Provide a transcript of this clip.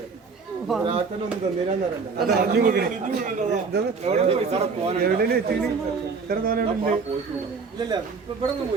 രാത്രി ഒന്നും തന്നിരാന്ന് പറയണ്ട. എവിടെയാണ് വെച്ചിട്ട് ഇത്ര തോനെ? ഇല്ലല്ല, ഇവിടെ.